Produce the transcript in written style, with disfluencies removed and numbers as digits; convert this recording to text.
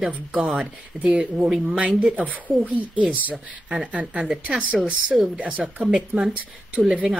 Of God. They were reminded of who he is, and the tassel served as a commitment to living.